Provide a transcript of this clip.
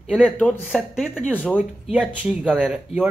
Eletrodo 7018 e a TIG, galera. E olha.